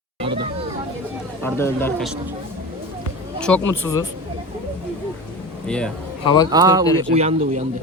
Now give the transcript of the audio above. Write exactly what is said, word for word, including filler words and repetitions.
Arda. Arda öldü arkadaşlar. Çok mutsuzuz. Yeah. Aa Hava kırk derece. Uyandı uyandı.